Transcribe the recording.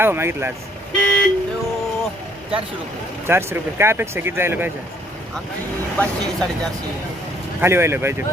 काय भाव मागितला आज? तो 400 रुपये. 400 रुपये. काय अपेक्षा, किती जायला पाहिजे? आमची 500, 450. खाली व्हायला पाहिजे.